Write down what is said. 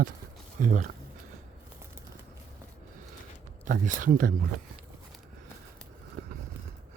이거 봐라. 땅이 상당히 물려.